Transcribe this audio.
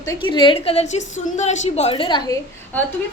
की रेड कलरची सुंदर अशी बॉर्डर आहे. तुम्ही.